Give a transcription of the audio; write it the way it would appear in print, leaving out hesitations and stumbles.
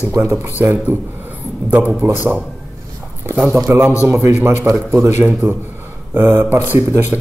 50% da população. Portanto, apelamos uma vez mais para que toda a gente participe desta.